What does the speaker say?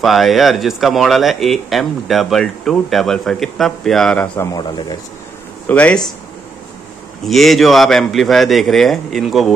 जिसका मॉडल है AM2255। कितना प्यारा सा मॉडल है गाइस। तो गाइस ये जो आप एम्पलीफायर देख रहे हैं इनको।